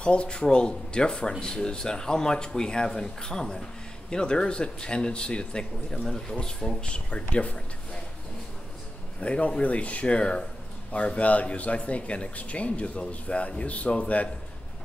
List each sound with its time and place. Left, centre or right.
0.0 s speech: left
9.2 s speech: left